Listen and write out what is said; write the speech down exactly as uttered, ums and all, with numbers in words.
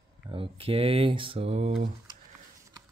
Okay, so.